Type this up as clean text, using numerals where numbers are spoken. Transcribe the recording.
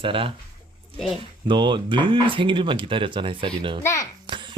햇살아, 네. 너 늘 생일만 기다렸잖아, 햇살이는. 네.